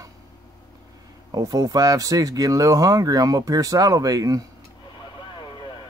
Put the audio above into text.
0456 getting a little hungry. I'm up here salivating.